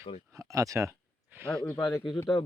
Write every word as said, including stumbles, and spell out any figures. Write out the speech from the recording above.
আচ্ছা। আর ওই পারে কিছুটা।